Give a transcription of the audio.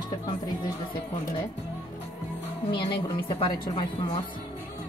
Așteptăm 30 de secunde. Mie negru mi se pare cel mai frumos.